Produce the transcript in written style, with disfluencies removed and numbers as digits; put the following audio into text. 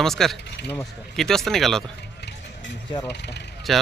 नमस्कार. नमस्कार. किती वाजता निघाला होता? 4 वाजता. 4.